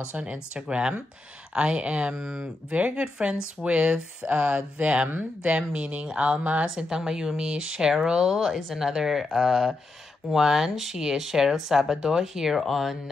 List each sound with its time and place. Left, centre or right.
0.1 s speech: centre
7.0 s speech: centre